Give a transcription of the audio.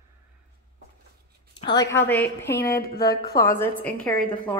I like how they painted the closets and carried the floor.